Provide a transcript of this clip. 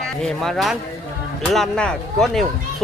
นี่มาร้าน ลานหน้าก้อนนิว